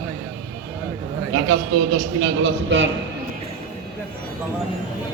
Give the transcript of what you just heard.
ঢাকাস্থ Dashmina গলাচিপার।